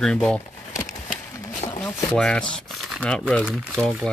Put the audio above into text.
Green ball. There's something else in this Glass, box. not resin. It's all glass.